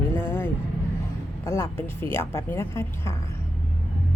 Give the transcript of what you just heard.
นี้เลย ตลับเป็นฝีออกแบบนี้นะคะพี่ขา